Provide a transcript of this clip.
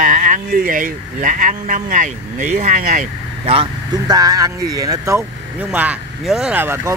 Ăn như vậy là ăn 5 ngày nghỉ 2 ngày đó, chúng ta ăn như vậy nó tốt. Nhưng mà nhớ là bà con.